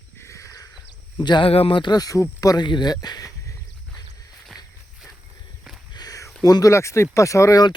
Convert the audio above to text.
ಜಾಗ ಮಾತ್ರ ಸೂಪರಾಗಿದೆ. 1,20,000.